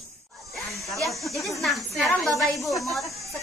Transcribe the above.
Ya, jadi nah sekarang Bapak Ibu mau.